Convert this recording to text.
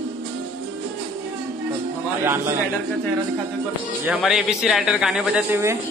हमारे राइडर का चेहरा दिखाते एक बार। ये हमारे एबीसी राइडर गाने बजाते हुए।